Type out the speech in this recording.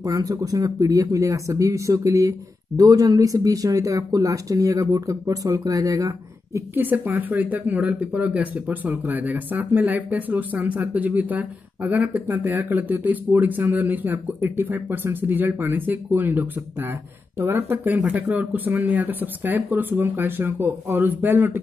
500 question का PDF मिलेगा सभी विषयों के लिए। 2 जनवरी से 20 जनवरी तक आपको लास्ट 10 ईयर का बोर्ड का पेपर सॉल्व कराया जाएगा। 21 से 5 फरवरी तक मॉडल पेपर और gas paper solve कराया जाएगा। साथ में लाइव टेस्ट रोज शाम 7 बजे भी होता है। अगर आप इतना तैयार कर लेते हो तो इस बोर्ड एग्जाम 2019 में आपको 85% से रिजल्ट पाने से कोई नहीं रोक सकता है। तो अगर आप तक कहीं भटक रहे हो और कुछ समझ नहीं आया तो सब्सक्राइब करो शुभम का चैनल को और उस बेल।